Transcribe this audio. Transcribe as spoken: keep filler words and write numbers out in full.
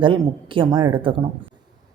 முக்கியமாக எடுத்துக்கணும்.